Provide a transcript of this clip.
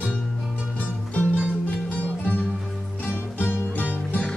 (no speech)